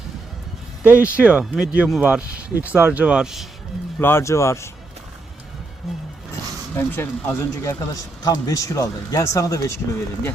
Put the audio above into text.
Değişiyor. Medium'u var, X large'ı var, large'ı var. Hemşerim, az önceki arkadaş tam 5 kilo aldı. Gel sana da 5 kilo vereyim. Gel.